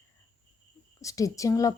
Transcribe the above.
స్టిచ్చింగ్లో.